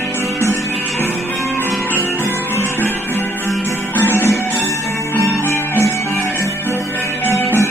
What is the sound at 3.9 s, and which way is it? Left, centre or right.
Music, left.